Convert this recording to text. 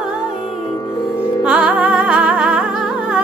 आ।